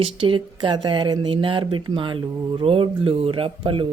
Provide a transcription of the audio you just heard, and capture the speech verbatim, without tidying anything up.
డిస్ట్రిక్ట్గా తయారైంది. ఇనార్బిట్ మాలు, రోడ్లు రప్పలు.